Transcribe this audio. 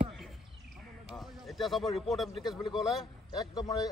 এতিয়া চাব, report empty case বুলি ক'লে একদম মানে।